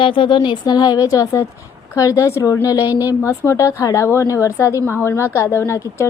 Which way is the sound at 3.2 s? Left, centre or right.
Left.